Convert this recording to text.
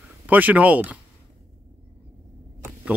Push and hold. The